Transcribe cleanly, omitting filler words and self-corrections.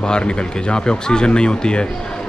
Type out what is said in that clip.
बाहर निकल के, जहाँ पे ऑक्सीजन नहीं होती है।